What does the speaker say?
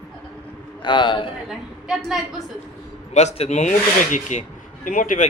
हा. त्यात नाहीत बसत. बसतात मग मोठी बॅग की ती मोठी बॅग.